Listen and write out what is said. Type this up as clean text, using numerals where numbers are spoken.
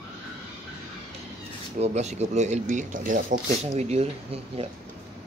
12.30 LB. Tak boleh nak fokus lah video ni. Sekejap.